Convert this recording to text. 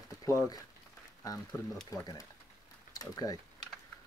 The plug and put another plug in it. Okay.